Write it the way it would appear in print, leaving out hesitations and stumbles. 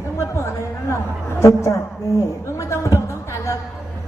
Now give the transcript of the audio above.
มึงไปเปิดอะไรนั้นหรอก จะจัดนี่ มึงไม่ต้องจงต้องจัดเลย